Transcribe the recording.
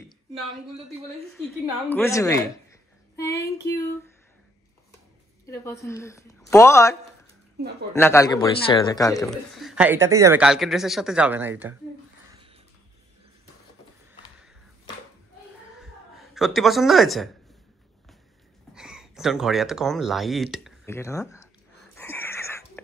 নামগুলো তুই বলেছিস কি কি নাম? কুছ ভি। Thank you, এটা পছন্দ হয়েছে। পর না, কালকে পরিস, ছেড়ে দে, কালকে। হ্যাঁ, এটাতেই যাবে, কালকে ড্রেসের সাথে যাবে না এটা। সত্যি পছন্দ হয়েছে? তোর ঘরে এত কম লাইট না।